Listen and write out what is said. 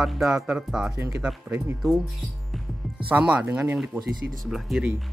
Pada kertas yang kita print itu sama dengan yang di posisi di sebelah kiri.